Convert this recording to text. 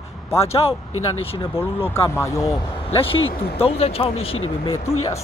ဘာကြောင့် international ဘောလုံးလောကမှာရောလက်ရှိသူ36နှစ်ရှိနေပေမဲ့သူ့ရဲ့